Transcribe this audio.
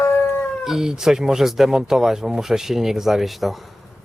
I coś może zdemontować, bo muszę silnik zawieźć do.